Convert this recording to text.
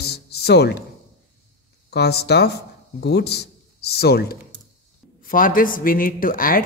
Sold. Cost of goods sold. For this we need to add